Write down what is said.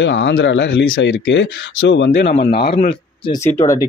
ஆந்திராவில் ரிலீஸ் ஆகிருக்கு. ஸோ வந்து நம்ம நார்மல் சீட்டோட.